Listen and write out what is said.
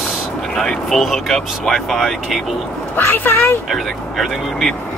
A night, full hookups, Wi-Fi, cable. Wi-Fi? Everything. Everything we would need.